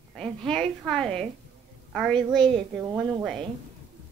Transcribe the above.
And Harry Potter are related in one way.